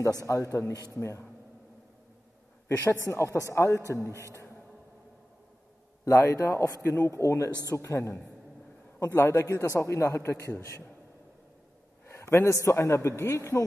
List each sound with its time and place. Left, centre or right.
0.3 s a man's voice: left
2.8 s speech: left
6.3 s a man's voice: left
12.1 s a sound: left
12.6 s speech: left